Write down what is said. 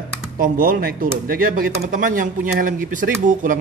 Tombol naik turun. Jadi ya, bagi teman-teman yang punya helm GP 1000 kurang